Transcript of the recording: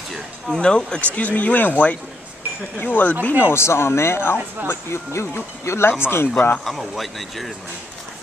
No, excuse me, you ain't white. You albino or something, man. But you light skinned, bruh. I'm a white Nigerian man.